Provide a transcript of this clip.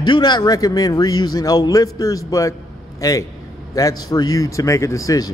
Do not recommend reusing old lifters, but hey, that's for you to make a decision.